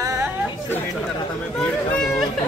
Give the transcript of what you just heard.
Wait कर रहा था मैं, भीड़ कम हो।